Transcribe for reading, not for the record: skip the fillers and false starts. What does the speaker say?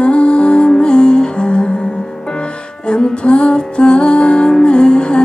May have and Papa may have.